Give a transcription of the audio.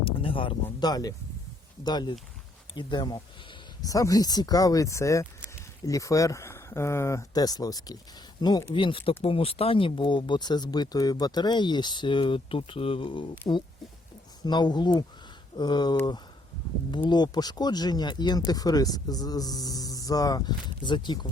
Негарно. Далі йдемо. Саме цікавий — це ліфер тесловський. Ну, він в такому стані, бо це збитої батареї. Тут на углу було пошкодження і антифриз затік.